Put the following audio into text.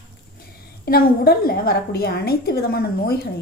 நம்ம உடலில் வரக்கூடிய அனைத்து விதமான நோய்களையும்.